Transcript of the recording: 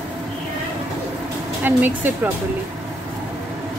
And mix it properly.